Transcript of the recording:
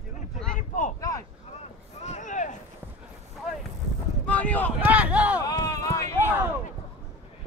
Tempo, dai! Mario! Vai!